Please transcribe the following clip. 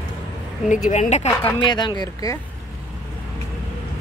இன்றைக்கி வெண்டைக்காய் கம்மியாக தாங்க இருக்குது.